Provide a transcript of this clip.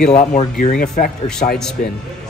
Get a lot more gearing effect or side spin.